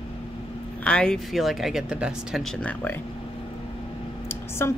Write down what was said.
I feel like I get the best tension that way. Some